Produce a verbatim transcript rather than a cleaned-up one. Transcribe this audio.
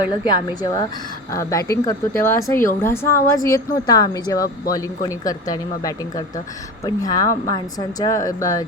कळलं की आम्ही जेव्हा बॅटिंग करतो तेव्हा असा एवढासा आवाज येत नव्हता, आम्ही जेव्हा बॉलिंग कोणी करतं आणि मग बॅटिंग करतं. पण ह्या माणसांच्या ब.